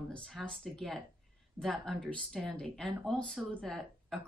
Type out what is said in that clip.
Has to get that understanding, and also that.